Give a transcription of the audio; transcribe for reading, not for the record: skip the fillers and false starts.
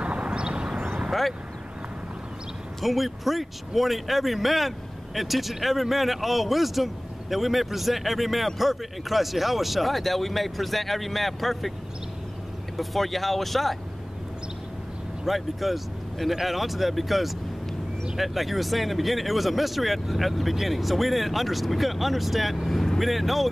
Right? Whom we preach, warning every man and teaching every man in all wisdom, that we may present every man perfect in Christ Yahawashi. Right, that we may present every man perfect before Yahawashi. Right, because, and to add on to that, because like you were saying in the beginning, it was a mystery at the beginning. So we didn't understand, we couldn't understand, we didn't know.